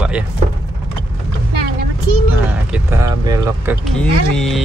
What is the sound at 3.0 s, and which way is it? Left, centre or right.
Speech, centre.